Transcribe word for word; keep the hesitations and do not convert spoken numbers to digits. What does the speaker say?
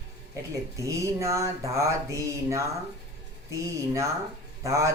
એટલે ધીના ધા ધીના તીના ધા.